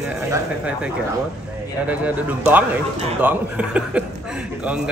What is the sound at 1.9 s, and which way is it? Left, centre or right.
A man's voice, centre.